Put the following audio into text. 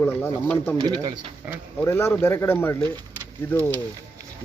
ನಮ್ಮ ತಮ್ಮದಿರೆ ಅವರೆಲ್ಲರೂ ಬೇರೆ ಕಡೆ ಮಾಡಲಿ ಇದು.